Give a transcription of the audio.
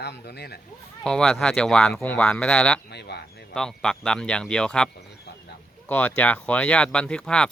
ตรงนี้น่ะ เพราะว่าถ้าจะหวานคงหวานไม่ได้แล้ว ไม่หวานไม่หวาน ต้องปักดำอย่างเดียวครับ ตรงนี้ปักดำ ก็จะขออนุญาตบันทึกภาพ